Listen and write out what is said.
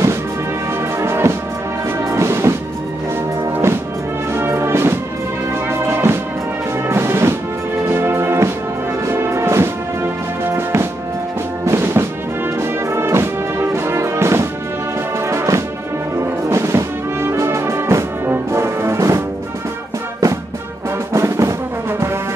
(no speech)